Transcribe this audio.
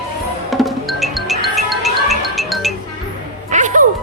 อ้าว